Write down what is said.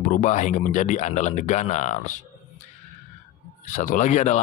Berubah hingga menjadi andalan The Gunners. Satu lagi adalah